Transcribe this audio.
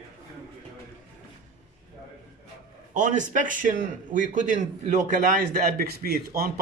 On inspection, we couldn't localize the apex beat. On